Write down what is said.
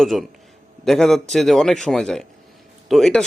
প্রয়োজন, দেখা যাচ্ছে যে অনেক সময় যায়। তো এটা।